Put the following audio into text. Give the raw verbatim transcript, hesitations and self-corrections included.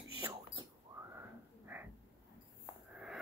Show you.